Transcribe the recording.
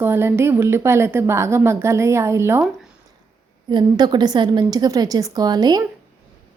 ఉల్లిపాయలు అయితే బాగా మగ్గాలి ఆయిల్లో. ఇదంతా ఒకటేసారి మంచిగా ఫ్రై చేసుకోవాలి.